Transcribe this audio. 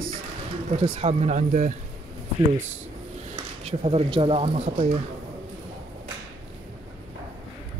وتسحب من عنده فلوس. شوف هذا الرجال أعمى خطية.